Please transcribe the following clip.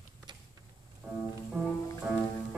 (no speech)